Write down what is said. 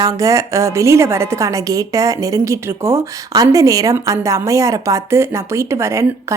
நாங்கள் வெளியில் வரதுக்கான கேட்டை நெருங்கிட்டு இருக்கோம். அந்த நேரம் அந்த அம்மையாரை பார்த்து நான் போயிட்டு வரேன்.